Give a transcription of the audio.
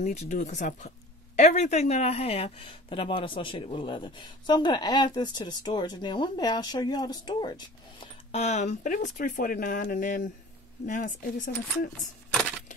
Need to do it because I put everything that I have that I bought associated with leather. So I'm going to add this to the storage, and then one day I'll show you all the storage. But it was $3.49, and then now it's 87 cents.